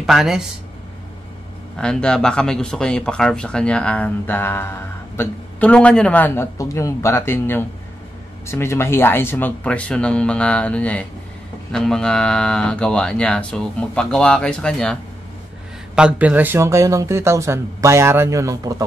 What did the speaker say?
Panes. And baka may gusto kayong ipa-carve sa kanya and tulungan nyo naman at huwag nyo baratin yung, kasi medyo mahiyain siya magpresyo ng mga ano niya eh, ng mga gawa niya. So kung magpagawa kayo sa kanya, pag pinresyohan kayo ng 3,000, bayaran nyo ng 4,000.